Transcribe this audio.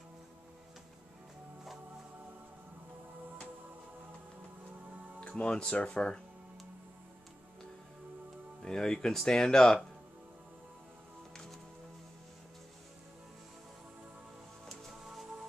Come on, Surfer. You know you can stand up.